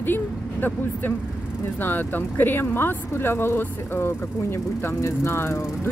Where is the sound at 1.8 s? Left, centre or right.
Left.